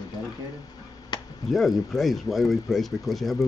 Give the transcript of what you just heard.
Dedicated? Yeah, you praise. Why we praise? Because you have a